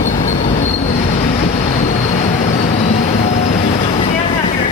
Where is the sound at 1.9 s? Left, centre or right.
Left.